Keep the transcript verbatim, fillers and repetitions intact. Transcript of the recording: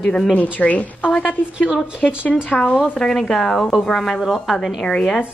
Do the mini tree. Oh, I got these cute little kitchen towels that are gonna go over on my little oven area.